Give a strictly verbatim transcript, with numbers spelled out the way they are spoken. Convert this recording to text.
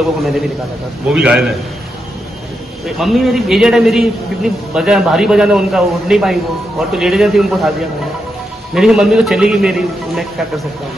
लोगों को मैंने भी निकाला था। वो भी घायल है। मम्मी मेरी एजेड है, मेरी कितनी वजन भारी वजन है उनका, वो उठ नहीं पाएंगे वो, और तो लेडीज थी उनको उठा दिया मैंने। मेरी मम्मी तो चली गई मेरी, मैं क्या कर सकता हूँ।